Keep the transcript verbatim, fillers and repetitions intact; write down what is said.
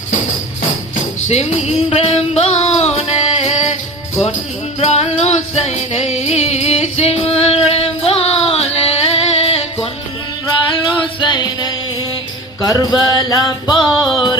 சிம்ரம்போனே கொன்றால் ஹுசைனை, சிம்ரம்போனே கொன்றால் ஹுசைனை, Karbala போர்.